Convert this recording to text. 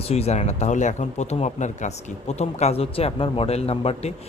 কিছুই জানে না। তাহলে এখন প্রথম আপনার কাজ কি? প্রথম কাজ হচ্ছে আপনার মডেল নাম্বারটি।